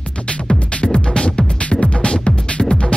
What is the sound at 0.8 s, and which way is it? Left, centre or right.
Music, left.